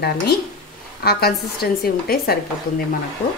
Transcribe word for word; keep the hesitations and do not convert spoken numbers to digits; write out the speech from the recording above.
ఉండాలి. ఆ కన్సిస్టెన్సీ ఉంటే సరిపోతుంది మనకు.